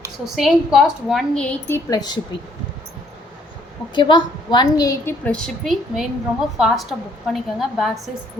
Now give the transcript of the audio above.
So same cost, 180 plus shipping, ஓகேவா? 180 plus shipping. வேணுன்றவங்க ஃபாஸ்ட்டாக புக் பண்ணிக்கோங்க. Back side.